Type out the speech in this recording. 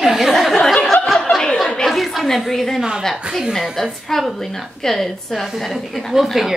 Is I'm like, wait, the baby's going to breathe in all that pigment. That's probably not good. So I've got to figure that out. We'll figure